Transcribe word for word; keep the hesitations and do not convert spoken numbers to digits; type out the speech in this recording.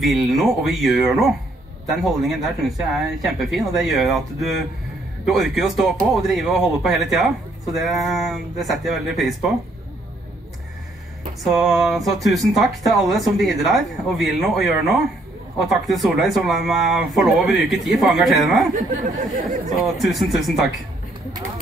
Vil noe, og vi gjør noe. Den holdningen der syns jeg er kjempefin, og det gjør at du, du orker å stå på og drive og holde på hele tida. Så det, det setter jeg veldig pris på. Så, så tusen takk til alle som bidrar og vil noe og gjør noe. Og takk til Solveig som lar meg få lov å bruke tid på å engasjere meg. Så tusen, tusen takk.